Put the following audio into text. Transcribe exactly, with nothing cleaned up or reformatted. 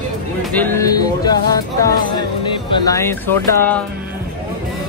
दिल चाहता उन्हें पिलाएं सोडा।